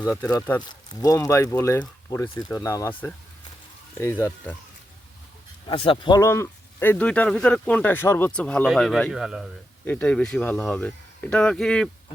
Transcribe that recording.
জাতের, অর্থাৎ বোম্বাই বলে পরিচিত নাম আছে এই জাতটা। আচ্ছা, ফলন এই দুইটার ভিতরে কোনটা সর্বোচ্চ ভালো হয় ভাই? বেশি ভালো হবে। এটাই বেশি ভালো হবে। এটা কি?